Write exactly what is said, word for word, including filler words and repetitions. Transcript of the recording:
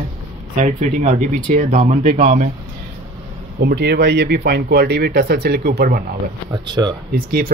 Side fitting आगे पीछे है, दामन पे काम है। वो मटेरियल भाई ये भी फाइन क्वालिटी भी टसल सिल्क के ऊपर बना हुआ है। अच्छा। इसकी।